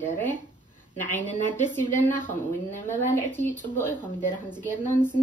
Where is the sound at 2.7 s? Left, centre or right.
Centre.